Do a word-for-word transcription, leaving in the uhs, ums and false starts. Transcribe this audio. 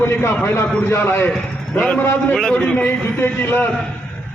का फैला कुर्जाल है। धर्मराज ने छोड़ी नहीं जूते की लत।